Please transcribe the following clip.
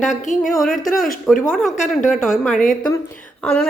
ഉണ്ടാക്കി ഇങ്ങനെ ഓരോരുത്തർ ഒരുപാട് ആൾക്കാരുണ്ട് കേട്ടോ. മഴയത്തും ആളുകൾ.